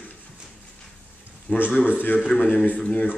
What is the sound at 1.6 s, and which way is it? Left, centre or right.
Speech, left.